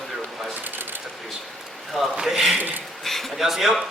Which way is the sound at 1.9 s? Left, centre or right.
Centre.